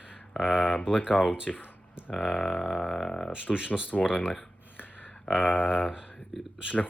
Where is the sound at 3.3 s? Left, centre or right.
Right.